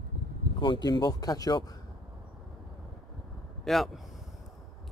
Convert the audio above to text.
Come on, Gimbal, catch up. Yeah.